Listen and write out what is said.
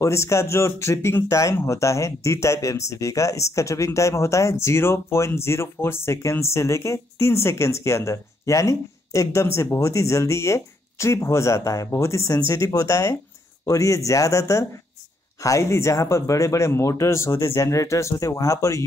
और इसका जो ट्रिपिंग टाइम होता है D type MCB का, इसका ट्रिपिंग टाइम होता है 0.04 सेकेंड से लेके 3 सेकेंड्स के अंदर, यानी एकदम से बहुत ही जल्दी ये ट्रिप हो जाता है, बहुत ही सेंसिटिव होता है। और ये ज़्यादातर हाईली जहाँ पर बड़े बड़े मोटर्स होते, जनरेटर्स होते, वहाँ पर।